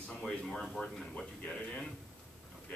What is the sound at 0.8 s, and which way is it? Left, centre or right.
A man's voice, centre.